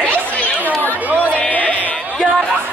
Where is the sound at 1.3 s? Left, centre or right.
Left.